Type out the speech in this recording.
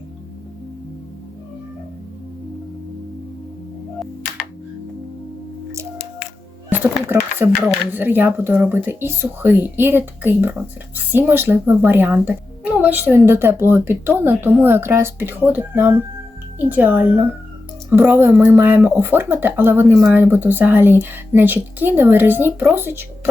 Наступний крок — це бронзер. Я буду робити і сухий, і рідкий бронзер. Всі можливі варіанти. Ну, бачите, він до теплого підтону, тому якраз підходить нам ідеально. Брови ми маємо оформити, але вони мають бути взагалі не чіткі, не виразні, просто.